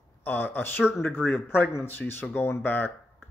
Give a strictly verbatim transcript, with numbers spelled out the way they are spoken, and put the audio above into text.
Uh, a certain degree of pregnancy, so going back